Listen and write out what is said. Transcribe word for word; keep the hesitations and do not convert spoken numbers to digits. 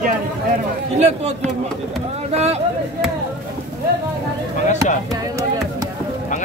কিলে তো।